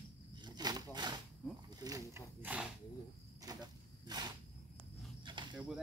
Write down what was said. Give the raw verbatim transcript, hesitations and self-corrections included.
Itu ini kok. Hmm? Itu ini kok. Itu ini. Tidak. Coba.